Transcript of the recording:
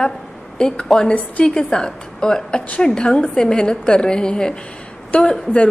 आप एक ऑनेस्टी के साथ और अच्छे ढंग से मेहनत कर रहे हैं तो ज़रूर।